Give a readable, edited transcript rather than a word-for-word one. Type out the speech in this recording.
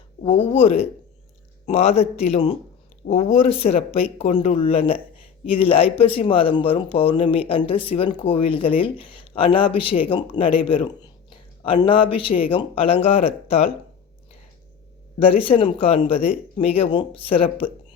ஒவ்வொரு மாதத்திலும் ஒவ்வொரு சிறப்பை கொண்டுள்ளன. இதில் ஐப்பசி மாதம் வரும் பௌர்ணமி அன்று சிவன் கோவில்களில் அன்னாபிஷேகம் நடைபெறும். அன்னாபிஷேகம் அலங்காரத்தால் தரிசனம் காண்பது மிகவும் சிறப்பு.